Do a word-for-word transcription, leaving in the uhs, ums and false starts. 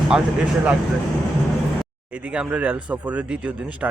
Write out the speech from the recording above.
এসে লাগছে। এদিকে আমরা রেল সফরের দ্বিতীয় দিন স্টার্ট।